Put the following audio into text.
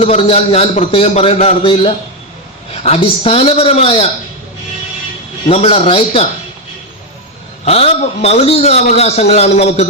പറഞ്ഞാൽ ഞാൻ പ്രത്യേകം പറയേണ്ട അർത്ഥമില്ല. അടിസ്ഥാനപരമായ നമ്മുടെ റൈറ്റാണ്. ആ മൗലികാവകാശങ്ങളാണ് നമുക്ക്.